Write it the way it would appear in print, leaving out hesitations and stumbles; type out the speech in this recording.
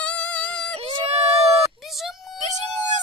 Біжимо! Біжимо! Біжимо!